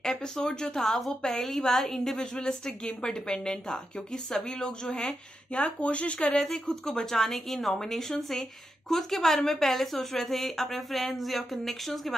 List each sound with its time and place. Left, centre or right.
0.0 s a sound: centre
0.5 s speech: centre
5.8 s speech: left
6.5 s speech: centre